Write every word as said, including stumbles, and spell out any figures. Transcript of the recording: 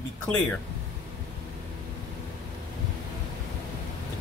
Be clear.